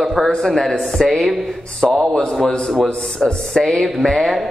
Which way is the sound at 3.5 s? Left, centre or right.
Centre.